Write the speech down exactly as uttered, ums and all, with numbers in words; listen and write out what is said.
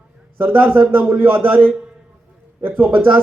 સરદાર સાહેબના મૂલ્યો આધારિત એકસો પચાસ.